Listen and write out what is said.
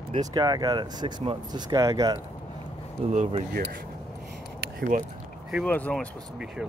This guy I got at 6 months. This guy I got a little over a year. He was only supposed to be here a